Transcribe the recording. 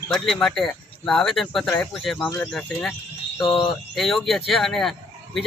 બદલી માટે મેં આવેદનપત્ર આપ્યું છે મામલતદારશ્રીને, તો એ યોગ્ય છે. અને બીજા.